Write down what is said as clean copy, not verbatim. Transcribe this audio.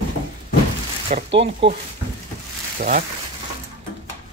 Картонку. Так.